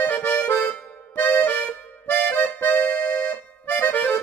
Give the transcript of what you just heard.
(no speech)